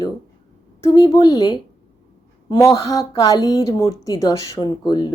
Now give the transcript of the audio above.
তুমি বললে মহাকালীর মূর্তি দর্শন করল।